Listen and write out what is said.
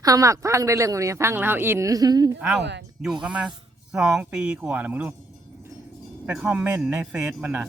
เฮามักฟังได้เรื่องแบบนี้ ฟังแล้วเฮาอิน เอ้า อยู่กันมา 2 ปีกว่าแล้ว มึงดู ไปคอมเมนต์ในเฟซมันนะ